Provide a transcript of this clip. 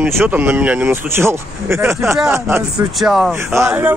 Ничего там на меня не настучал? На тебя настучал.